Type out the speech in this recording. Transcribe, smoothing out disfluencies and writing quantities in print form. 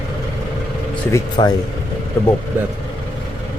สวิตช์ไฟระบบแบบ